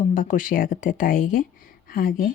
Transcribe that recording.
ತುಂಬ ಖುಷಿಯಾಗುತ್ತೆ ತಾಯಿಗೆ. ಹಾಗೆ.